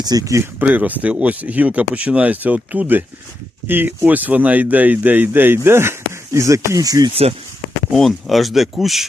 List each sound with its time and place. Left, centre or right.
0.0 s speech: right
0.6 s speech: centre; by 7.1 s right
7.9 s speech: centre